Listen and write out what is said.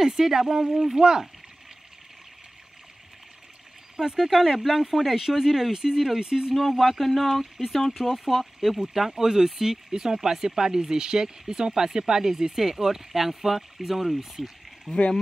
Essayez d'abord, on voit. Parce que quand les Blancs font des choses, ils réussissent, ils réussissent. Nous, on voit que non, ils sont trop forts. Et pourtant, eux aussi, ils sont passés par des échecs, ils sont passés par des essais et autres. Et enfin, ils ont réussi. Vraiment.